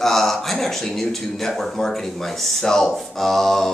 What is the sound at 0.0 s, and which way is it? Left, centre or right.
Speech, centre.